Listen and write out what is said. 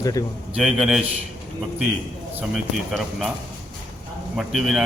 జై గణేష్ భక్తి సమితి తరపున మట్టి.